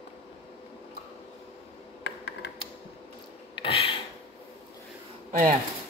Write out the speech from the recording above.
Oh ya.